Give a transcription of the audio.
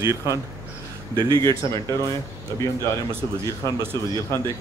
वज़ीर खान दिल्ली गेट से हम एंटर हुए हैं। अभी हम जा रहे हैं मस्जिद वज़ीर खान। मस्जिद वज़ीर खान।